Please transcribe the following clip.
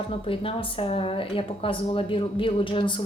Гарно поєдналося. Я показувала білу джинсову.